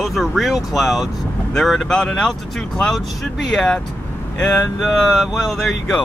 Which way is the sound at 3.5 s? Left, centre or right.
Centre.